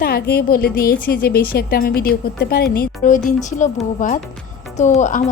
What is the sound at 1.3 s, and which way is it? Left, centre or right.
A woman's voice, left.